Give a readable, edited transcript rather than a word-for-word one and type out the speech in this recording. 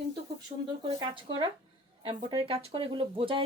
কিন্তু খুব সুন্দর করে কাজ করা, এমব্রয়ডারি কাজ করে, এগুলো বোঝাই।